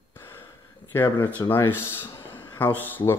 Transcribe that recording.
Cabinets are nice. House look.